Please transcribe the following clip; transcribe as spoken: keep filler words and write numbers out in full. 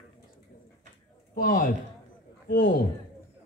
Five, four.